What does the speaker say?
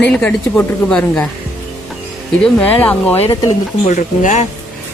அணில் கடிச்சு போட்டிருக்கு பாருங்க. இது மேலே அங்கே உயரத்தில் இருந்திருக்கும் போல் இருக்குங்க.